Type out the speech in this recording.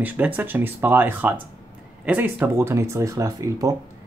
משבצת שמספרה 1. איזה הסתברות אני צריך להפעיל פה?